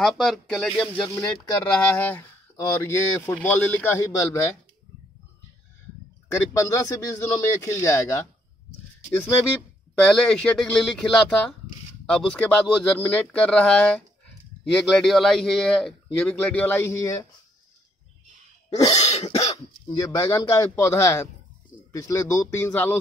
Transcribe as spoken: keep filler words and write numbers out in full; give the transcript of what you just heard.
यहाँ पर caladium germinate कर रहा है और ये फुटबॉल लिली का ही बल्ब है। करीब पंद्रह से बीस दिनों में ये खिल जाएगा। इसमें भी पहले एशियाटिक लिली खिला था, अब उसके बाद वो जर्मिनेट कर रहा है। ये ग्लेडियोलाई ही है, ये भी ग्लेडियोलाई ही है। ये बैगन का एक पौधा है, पिछले दो तीन सालों।